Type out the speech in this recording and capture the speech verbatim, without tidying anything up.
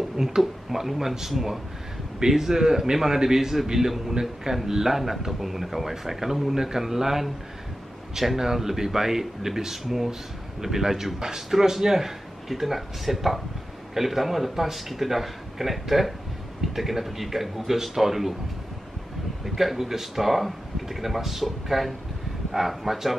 Untuk makluman semua, beza memang ada beza bila menggunakan LAN atau menggunakan WiFi. Kalau menggunakan LAN, channel lebih baik, lebih smooth, lebih laju. Seterusnya, kita nak set up. Kali pertama lepas kita dah connected, kita kena pergi kat Google Store dulu. Dekat Google Store, kita kena masukkan ha, macam.